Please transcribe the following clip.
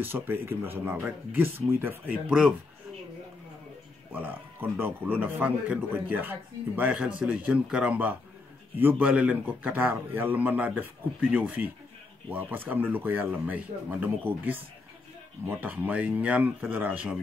Soppee équipe nationale rek gis muy def ay preuve. Voilà, kon donc lu ne fàng kenn du ko jeex. Ñu bàyyi xel si le jeune Karamba, yóbbaale leen ko Qatar. Yàlla mën naa def coupe ñëw fii. Waaw, parce que am na lu ko Yàlla may. Man dama ko gis, moo tax may ñaan fédération bi.